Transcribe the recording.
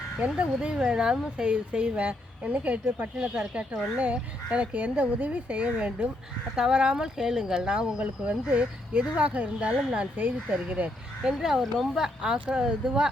எந்த உதவி வேணாலும் செய்வேன் என்ன கேட்டு பட்டினத்தார் கேட்ட உடனே, எனக்கு எந்த உதவி செய்ய வேண்டும், தவறாமல் கேளுங்கள், நான் உங்களுக்கு வந்து எதுவாக இருந்தாலும் நான் செய்து தருகிறேன் என்று அவர் ரொம்ப இதுவாக.